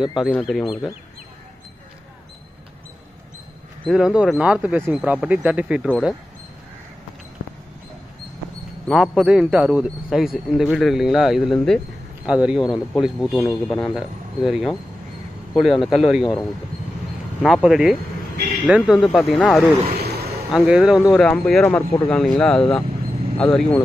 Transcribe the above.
பார்த்தீங்கன்னா தெரியும் உங்களுக்கு. இதில் வந்து ஒரு north facing property, 30 feet road, 40 × 60 size. இந்த வீடு இருக்கு இல்லைங்களா, இதுலேருந்து அது வரைக்கும் வரும். அந்த போலீஸ் பூத் ஒன்று இருக்குது பாருங்கள், அந்த இது வரைக்கும் அந்த கல் வரைக்கும் வரும் உங்களுக்கு. 40 அடி லென்த் வந்து பார்த்தீங்கன்னா 60. அங்கே இதில் வந்து ஒரு 50 ஏரோ மார்க் போட்டிருக்காங்க இல்லைங்களா, அதுதான் அது வரைக்கும் உங்களுக்கு.